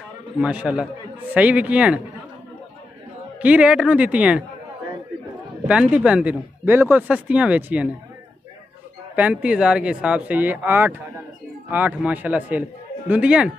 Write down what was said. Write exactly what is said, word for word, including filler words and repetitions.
माशाल्लाह सही ਵਿਕੀਆਂ। ਕੀ ਰੇਟ ਨੂੰ ਦਿੱਤੀਆਂ? ਪੈਂਤੀ ਪੈਂਤੀ ਨੂੰ। ਬਿਲਕੁਲ ਸਸਤੀਆਂ ਵੇਚੀਆਂ ਨੇ। पैंतीस हज़ार के हिसाब से ये आठ आठ माशाल्लाह सेल। ਦੁੰਦੀਆਂ।